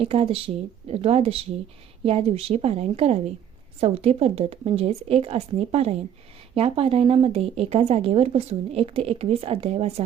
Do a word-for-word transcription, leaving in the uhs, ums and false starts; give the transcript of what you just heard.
एकादशी, द्वादशी या दिवशी पारायण करावे. चौथी पद्धत म्हणजेच एक आसनी पारायण. या पारायणामध्ये एका जागेवर बसून एक ते एकवीस अध्याय वाचावे.